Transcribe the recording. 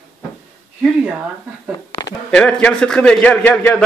Yürü ya. Evet gel Sıtkı Bey, gel gel gel.